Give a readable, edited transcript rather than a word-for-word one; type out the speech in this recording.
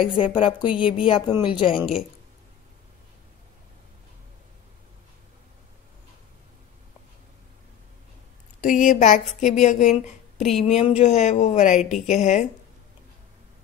है, पर आपको ये भी यहाँ पे मिल जाएंगे। तो ये बैग्स के भी अगेन प्रीमियम जो है वो वैरायटी के है।